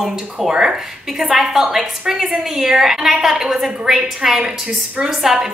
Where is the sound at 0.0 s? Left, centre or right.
Centre.